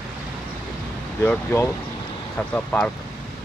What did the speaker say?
Dört Yol Kaka Park.